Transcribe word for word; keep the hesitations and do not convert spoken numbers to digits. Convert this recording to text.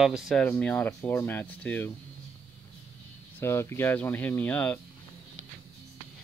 I have a set of Miata floor mats too. So if you guys want to hit me up.